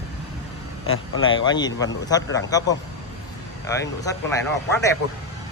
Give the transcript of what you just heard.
Con này các bác nhìn phần nội thất đẳng cấp không? Đấy, nội thất con này nó là quá đẹp rồi.